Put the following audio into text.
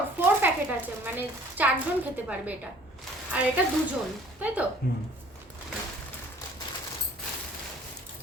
4 packet আছে, মানে চারজন খেতে পারবে এটা, আর এটা দুজন, তাই তো? হুম।